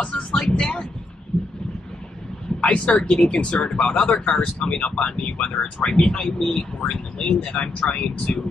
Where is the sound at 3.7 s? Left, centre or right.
Centre.